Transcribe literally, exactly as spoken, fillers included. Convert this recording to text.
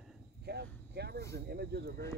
Cam- cameras and images are very.